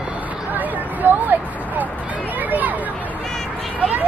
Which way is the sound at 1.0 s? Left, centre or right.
Right.